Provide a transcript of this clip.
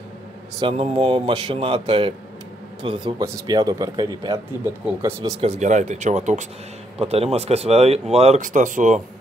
Senumo mašiną, tai pasispjaudo per kairį petį, bet kol kas viskas gerai. Tai čia va toks patarimas, kas vargsta su.